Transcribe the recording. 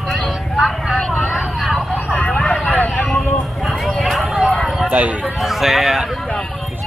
Đây xe.